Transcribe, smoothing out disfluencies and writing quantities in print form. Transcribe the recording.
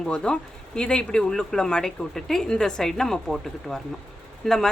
போதும். இதை இப்படி உள்ளுக்குள்ளே மடக்கி விட்டுட்டு இந்த சைடு நம்ம போட்டுக்கிட்டு வரணும். இந்த மாதிரி.